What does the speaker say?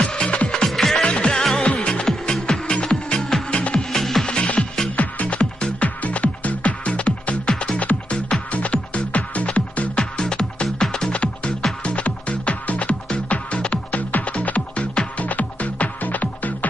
Get down.